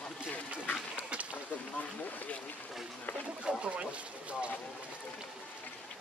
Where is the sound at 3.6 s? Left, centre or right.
Right.